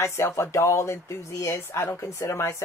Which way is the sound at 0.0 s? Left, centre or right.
Left.